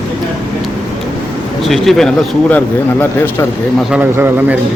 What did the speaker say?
65 நல்லா சூடாக இருக்குது, நல்லா டேஸ்ட்டாக இருக்குது. மசாலா கிசாலா எல்லாமே இறங்கி.